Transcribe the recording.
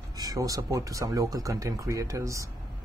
Show support to some local content creators.